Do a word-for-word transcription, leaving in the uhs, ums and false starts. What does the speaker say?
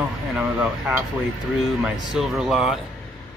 And I'm about halfway through my silver lot.